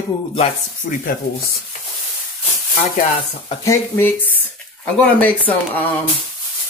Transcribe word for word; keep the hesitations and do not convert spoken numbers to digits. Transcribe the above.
Who likes Fruity Pebbles? I got a cake mix. I'm gonna make some um.